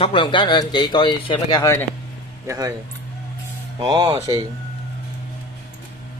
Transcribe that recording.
Sóc lên một cái rồi anh chị coi xem nó ra hơi nè, ra hơi. Ồ xì.